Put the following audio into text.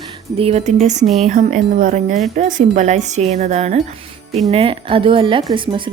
ദൈവത്തിന്റെ സ്നേഹം എന്ന് പറഞ്ഞിട്ട് സിംബലൈസ് ചെയ്യുന്നതാണ്. പിന്നെ അതുമല്ല, ക്രിസ്മസ്.